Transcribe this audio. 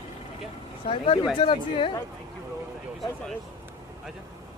Shahid भाई, picture अच्छी है।